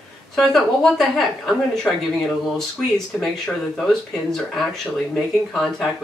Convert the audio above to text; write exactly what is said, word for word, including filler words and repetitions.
So I thought, well, what the heck? I'm gonna try giving it a little squeeze to make sure that those pins are actually making contact.